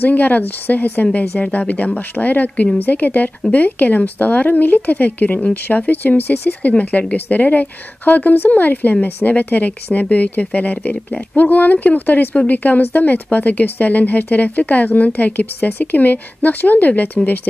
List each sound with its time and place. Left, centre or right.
0.0 s speech: left
6.8 s speech: left